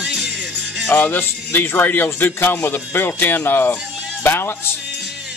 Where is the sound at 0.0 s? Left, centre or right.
Centre.